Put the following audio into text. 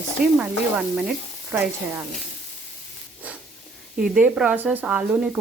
మళ్ళీ 1 minute fry చేయాలి. ఇదే ప్రాసెస్ ఆలూని.